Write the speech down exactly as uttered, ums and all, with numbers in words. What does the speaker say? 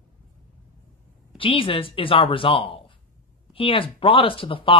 Jesus is our resolve. He has brought us to the Father.